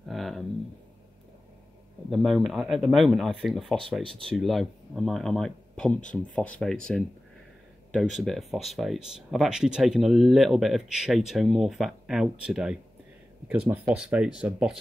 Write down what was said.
At the moment, I think the phosphates are too low. I might pump some phosphates in, dose a bit of phosphates. I've actually taken a little bit of Chaetomorpha out today because my phosphates are